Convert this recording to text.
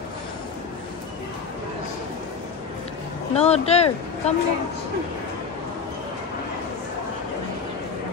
No, there. Come on.